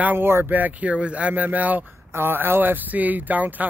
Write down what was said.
John Ward back here with MML, LFC, downtown.